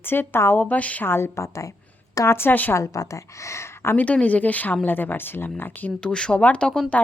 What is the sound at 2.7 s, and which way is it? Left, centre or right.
A woman's voice, left.